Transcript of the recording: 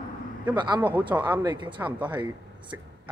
因為啱啱好撞啱，你已經差唔多係食。